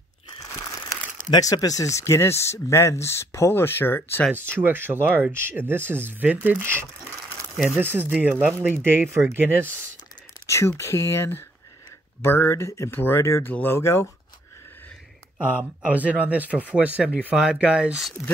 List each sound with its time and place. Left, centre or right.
0.4 s crumpling: left
1.4 s speech: left
4.6 s speech: right
5.0 s speech: centre
5.3 s speech: right
7.5 s speech: centre
7.8 s speech: right
10.4 s speech: left
12.9 s speech: left
13.7 s speech: left
15.3 s speech: centre